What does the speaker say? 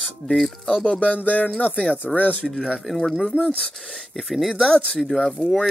Deep elbow bend there, nothing at the wrist. You do have inward movements. If you need that, you do have